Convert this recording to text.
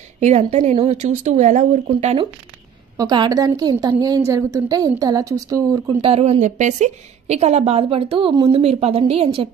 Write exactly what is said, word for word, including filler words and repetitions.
ఇదంతా నేను చూస్తూ ఎలా ఊరుకుంటాను, ఒక ఆడదానికి ఇంత అన్యాయం జరుగుతుంటే ఇంత ఎలా చూస్తూ ఊరుకుంటారు అని చెప్పేసి ఇక అలా బాధపడుతూ ముందు మీరు పదండి అని చెప్పి.